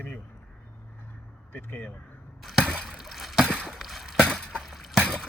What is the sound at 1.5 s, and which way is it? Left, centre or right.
Speech, left.